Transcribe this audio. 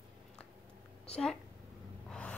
So.